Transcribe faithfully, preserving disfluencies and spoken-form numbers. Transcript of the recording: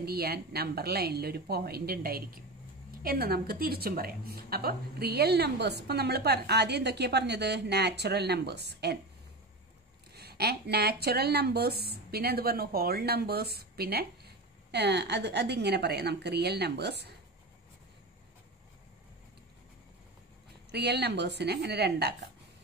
ചെയ്യാൻ നമ്പർ ലൈനിൽ ഒരു പോയിന്റ് ഉണ്ടായിരിക്കും എന്ന് നമുക്ക് തിരിച്ചും പറയാം. അപ്പോൾ റിയൽ നമ്പേഴ്സ്, ഇപ്പം നമ്മൾ ആദ്യം എന്തൊക്കെയാ പറഞ്ഞത്? Natural numbers N, ഏ നാച്ചുറൽ നമ്പേഴ്സ്, പിന്നെ എന്ത് പറഞ്ഞു? ഹോൾ നമ്പേഴ്സ്, പിന്നെ അത് അതിങ്ങനെ പറയാം നമുക്ക് real numbers. Real നമ്പേഴ്സിനെ ഇങ്ങനെ രണ്ടാക്കാം.